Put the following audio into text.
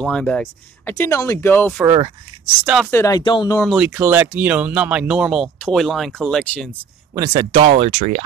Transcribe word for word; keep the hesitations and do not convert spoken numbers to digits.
Blind bags. I tend to only go for stuff that I don't normally collect, you know, not my normal toy line collections when it's at Dollar Tree.